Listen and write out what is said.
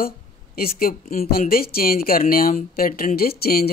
इसके फंदे चेंज करने हम, पैटर्न जे चेंज।